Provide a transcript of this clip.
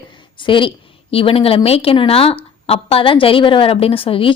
சரி, இவனுங்களை மேய்க்கணும்னா அப்பா தான் சரி வருவார் அப்படின்னு சொல்லி.